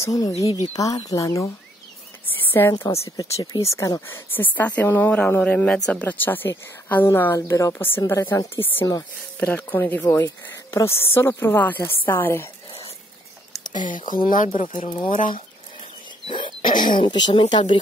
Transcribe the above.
Sono vivi, parlano, si sentono, si percepiscano. Se state un'ora, un'ora e mezza abbracciati ad un albero, può sembrare tantissimo per alcuni di voi, però se solo provate a stare con un albero per un'ora, specialmente alberi.